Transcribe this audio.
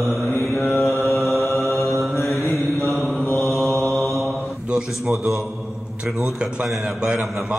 Došli smo do trenutka klanjanja Bajram namaza.